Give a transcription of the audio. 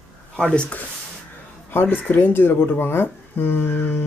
Hard disk range இதில் போட்டிருப்பாங்க.